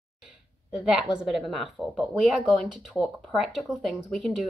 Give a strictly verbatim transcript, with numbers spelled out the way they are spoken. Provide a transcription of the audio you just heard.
That was a bit of a mouthful, but we are going to talk practical things we can do.